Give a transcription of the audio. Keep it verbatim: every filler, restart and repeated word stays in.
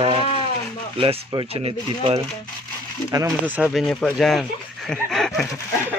Less fortunate people. Anong masasabi niyo po dyan?